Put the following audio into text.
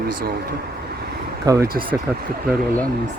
Oldu. Kalıcı sakatlıkları olan.